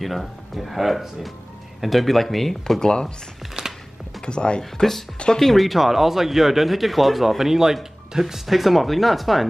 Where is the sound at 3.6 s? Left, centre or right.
Centre.